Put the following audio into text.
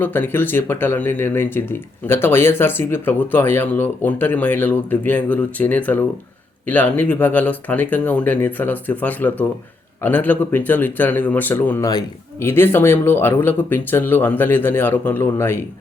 తనిఖీలు చేపట్టాలని నిర్ణయించింది. గత వైఎస్ఆర్సీపీ ప్రభుత్వ హయాంలో ఒంటరి మహిళలు, దివ్యాంగులు, చేనేతలు ఇలా అన్ని విభాగాల్లో స్థానికంగా ఉండే నేతల సిఫార్సులతో అనర్హులకు పింఛన్లు ఇచ్చారని విమర్శలు ఉన్నాయి. ఇదే సమయంలో అర్హులకు పింఛన్లు అందలేదనే ఆరోపణలు ఉన్నాయి.